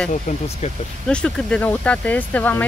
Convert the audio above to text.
Pentru skateri. Nu știu cât de noutate este, v-am mai